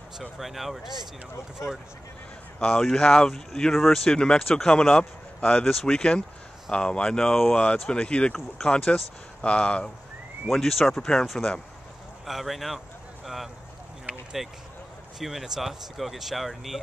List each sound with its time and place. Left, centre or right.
0.2 s speech: centre
2.6 s speech: centre
10.5 s speech: centre
12.3 s speech: centre